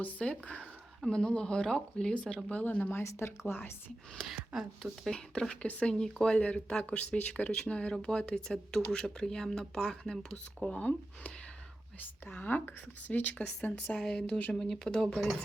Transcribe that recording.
Бузик минулого року Ліза робила на майстер-класі. Тут трошки синій колір, також свічка ручної роботи, це дуже приємно пахне бузком. Ось так. Свічка з сенсею дуже мені подобається.